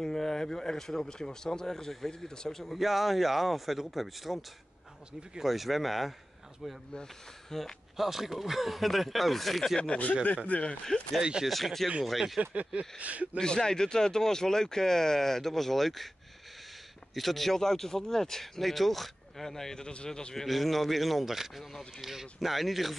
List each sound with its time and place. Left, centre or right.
0.0 s speech: centre
2.6 s speech: centre
6.9 s speech: centre
9.8 s speech: left
11.1 s speech: centre
11.4 s speech: centre
12.4 s speech: right
13.4 s speech: centre
17.1 s speech: centre
20.4 s speech: centre